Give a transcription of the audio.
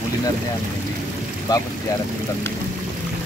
Kulinernya lebih bagus di area sekitar sini.